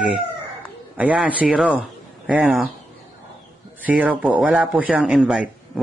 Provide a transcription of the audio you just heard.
Okay. Ayan, 0. Ayan o. 0 po. Wala po siyang invite.